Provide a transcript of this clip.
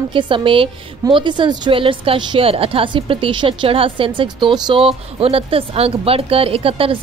के समय मोतीसंस ज्वेलर्स का शेयर 88% चढ़ा। सेंसेक्स 229 अंक बढ़कर 71।